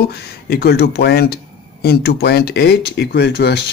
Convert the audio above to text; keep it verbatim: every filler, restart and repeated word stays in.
equal to point into point eight equal to আসছে।